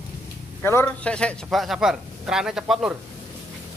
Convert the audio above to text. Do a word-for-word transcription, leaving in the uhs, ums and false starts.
Oke, Lur, sik sik coba sabar. Krane cepot, Lur.